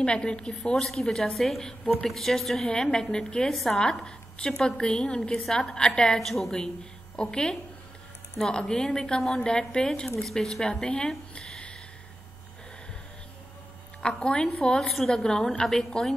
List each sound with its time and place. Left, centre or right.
0.0 s a woman's voice: left
5.1 s a woman's voice: centre
6.1 s a woman's voice: centre
11.3 s a sound: centre
14.2 s a woman's voice: centre